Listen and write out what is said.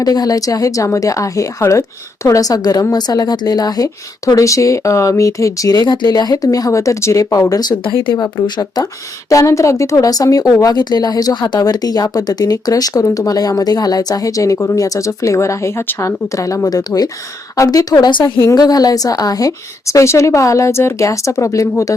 घालायचे आहेत, ज्यामध्ये आहे हळद, थोडासा गरम मसाला घातलेला आहे, थोडेसे मी इथे जिरे घातलेले आहे. तुम्ही हवं तर जिरे पावडर सुद्धा इथे वापरू शकता. त्यानंतर अगदी थोडासा मी ओवा घेतलेला आहे, जो हातावरती या पद्धतीने क्रश करून तुम्हाला यामध्ये घालायचा आहे, जेणेकरून याचा जो फ्लेवर आहे हा छान उतरायला मदत होईल. अगदी थोडासा हिंग घालायचा आहे. स्पेशली बाळाला जर गॅसचा प्रॉब्लेम होत